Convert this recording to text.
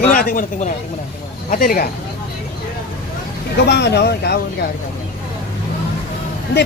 Tingnan mo na, tingnan mo na, tingnan mo na, tingnan mo na. Ate, halika. Ikaw ba ang ano? Ikaw, halika, halika. Hindi,